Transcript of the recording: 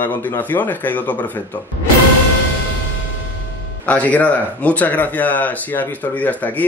A continuación es que ha ido todo perfecto. Así que nada, muchas gracias si has visto el vídeo hasta aquí.